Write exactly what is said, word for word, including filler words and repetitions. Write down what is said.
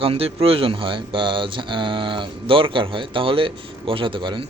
একান্তই প্রয়োজন হয় বা দরকার হয় তাহলে বসাতে পারেন।